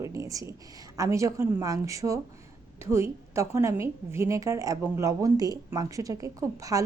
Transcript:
নিয়েছি। আমি যখন মাংস ধুই তখন আমি ভিনেগার এবং লবণ দিয়ে মাংসটাকে খুব ভালো।